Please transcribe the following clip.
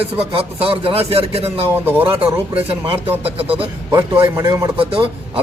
10,000 ಜನ ಸೇರ್ಕೆ ನಾವು ಒಂದು ಹೋರಾಟ ರೂಪುರೇಷನ್ ಮಾಡ್ತೇವೆ ಅಂತಕ್ಕಂಥದ್ದು ಸ್ಪಷ್ಟವಾಗಿ ಮನವಿ ಮಾಡ್ಕೋತೇವೆ.